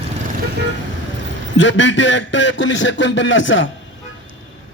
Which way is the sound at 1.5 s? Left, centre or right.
Left.